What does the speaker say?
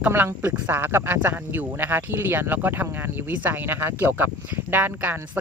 กำลังปรึกษากับอาจารย์อยู่นะคะ ที่เรียนแล้วก็ทำงานวิจัยนะคะ เกี่ยวกับด้านการส